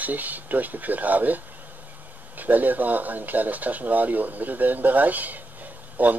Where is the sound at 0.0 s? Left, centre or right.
Right.